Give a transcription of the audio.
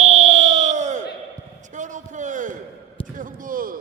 채현 오케이. 채현군.